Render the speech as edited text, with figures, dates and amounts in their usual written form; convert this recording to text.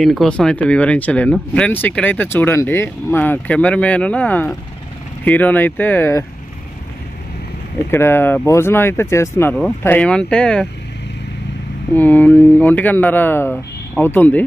దీనికోసం అయితే వివరించలేను. ఫ్రెండ్స్ ఇక్కడైతే చూడండి, మా కెమెరామెన్ హీరోనైతే ఇక్కడ భోజనం అయితే చేస్తున్నారు. టైం అంటే 1:30 అవుతుంది.